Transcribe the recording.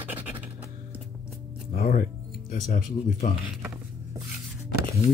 All right, that's absolutely fine. Can we